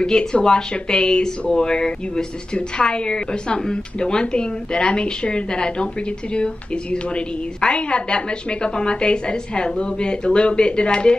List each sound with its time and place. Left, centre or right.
0.0 s a woman's voice: centre